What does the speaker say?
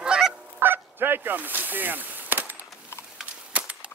Take them if you can.